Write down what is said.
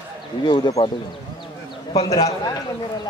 ठीक आहे, उद्या पाठवतो. 15.